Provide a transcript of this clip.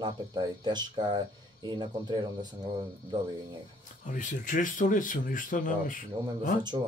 Napeta i teška i nakontriram da sam ga dobio i njega. Ali se često licu, ništa nemaš. Umem da se čuvam.